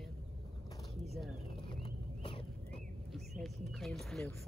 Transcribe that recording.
He says he claims to know.